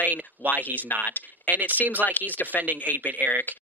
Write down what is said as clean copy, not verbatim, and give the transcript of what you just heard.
Why he's not. And it seems like he's defending 8-Bit Eric.